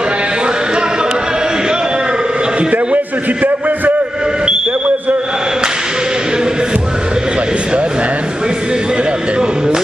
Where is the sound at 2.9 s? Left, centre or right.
Right.